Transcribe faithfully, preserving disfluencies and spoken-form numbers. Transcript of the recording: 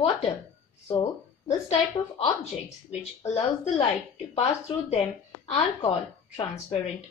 Water. So, this type of objects which allows the light to pass through them are called transparent.